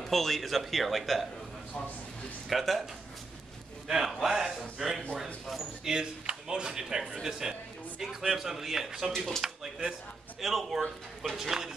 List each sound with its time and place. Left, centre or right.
0.0 s speech: centre
2.5 s speech: centre
3.8 s a man's voice: centre
5.9 s a man's voice: centre